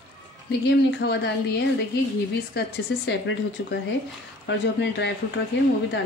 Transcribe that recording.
देखिए हमने खवा डाल दिए है। देखिए घी भी इसका अच्छे से सेपरेट हो चुका है और जो अपने ड्राई फ्रूट रखे हैं वो भी डाल।